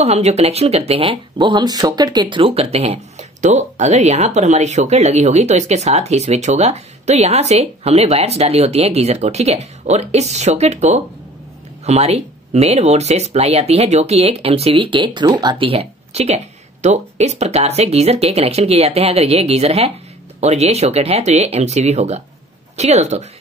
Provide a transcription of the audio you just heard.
हम जो कनेक्शन करते हैं वो हम सॉकेट के थ्रू करते हैं। तो अगर यहाँ पर हमारी सॉकेट लगी होगी तो इसके साथ ही स्विच होगा। तो यहाँ से हमने वायर्स डाली होती हैं गीजर को, ठीक है। और इस सॉकेट को हमारी मेन बोर्ड से सप्लाई आती है जो कि एक एमसीबी के थ्रू आती है, ठीक है। तो इस प्रकार से गीजर के कनेक्शन किए जाते हैं। अगर ये गीजर है और ये सॉकेट है तो ये एमसीबी होगा, ठीक है दोस्तों।